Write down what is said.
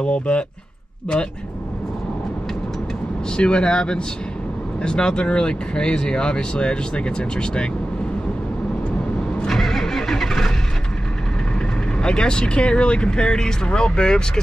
A little bit, but see what happens. There's nothing really crazy, obviously. I just think it's interesting. I guess you can't really compare these to real boobs because